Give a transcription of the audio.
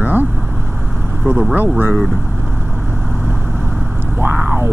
Huh? For the railroad. Wow.